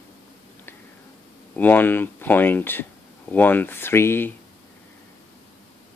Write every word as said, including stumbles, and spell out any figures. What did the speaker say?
one point one three.